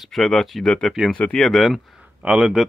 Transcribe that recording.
Sprzedać i DT501, ale